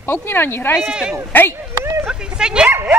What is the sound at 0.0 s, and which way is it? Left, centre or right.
Speech, left.